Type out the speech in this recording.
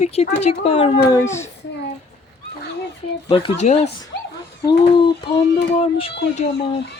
Bir kedicik varmış. Bakacağız. Oo, panda varmış kocaman.